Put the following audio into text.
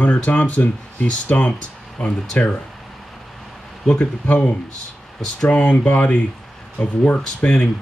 Hunter Thompson, he stomped on the Terra. Look at the poems, a strong body of work spanning